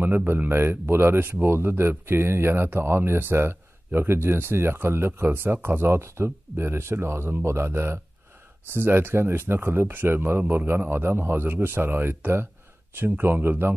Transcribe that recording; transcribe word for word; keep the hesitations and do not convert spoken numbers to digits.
Buni bilmay, bo'lar ish bo'ldi deb keyin yana taom yesa yoki jinsiy yaqinlik qilsa, qazo tutib berishi lozim bo'ladi. Siz aytgan ishni qilib pushaymon bo'lgan odam hozirgi sharoitda chin ko'ngildan.